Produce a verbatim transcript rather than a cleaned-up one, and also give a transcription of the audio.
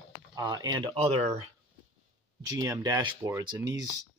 uh, and other G M dashboards. And these